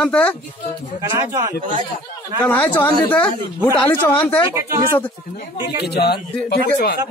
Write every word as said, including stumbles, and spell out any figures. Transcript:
थे, कन्हाई चौहान भी थे, भूटाली चौहान थे, ये सब ठीक है।